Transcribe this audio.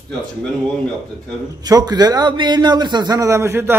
Yalçın benim oğlum yaptı Peru. Çok güzel. Abi elini alırsan sana zahmet şöyle daha.